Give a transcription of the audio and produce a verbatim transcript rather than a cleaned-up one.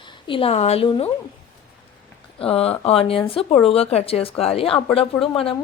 ఇలా ఆలూను ఆనియన్స్ పొడవుగా కట్ చేసుకోవాలి. అప్పుడప్పుడు మనము.